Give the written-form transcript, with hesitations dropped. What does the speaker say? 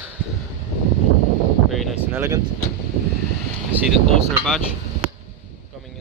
Very nice and elegant. You see the All-Star badge coming.